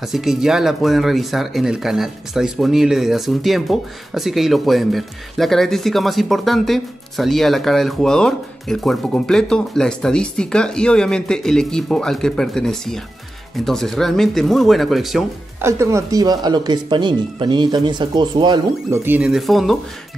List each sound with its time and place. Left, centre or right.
0.0 s speech: centre
15.8 s speech: centre